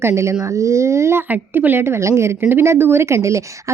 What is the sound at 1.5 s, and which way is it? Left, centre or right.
A woman's voice, right.